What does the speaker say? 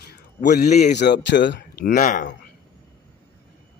What Liz up to now?